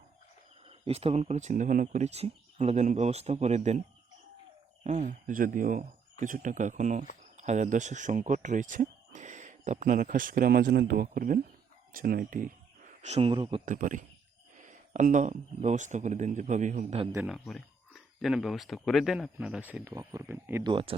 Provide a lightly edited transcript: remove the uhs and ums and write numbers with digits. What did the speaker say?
স্থাপন করে চিন্তাভাবনা করেছি। আল্লাহ যেন ব্যবস্থা করে দেন। হ্যাঁ, যদিও কিছু টাকা এখনও হাজার দশেক সংকট রয়েছে, তো আপনারা খাস করে আমার জন্য দোয়া করবেন যেন এটি সংগ্রহ করতে পারি। আল্লাহ ব্যবস্থা করে দেন, যেভাবেই হোক ধার দেনা করে যেন ব্যবস্থা করে দেন, আপনারা সেই দোয়া করবেন। এই দোয়া।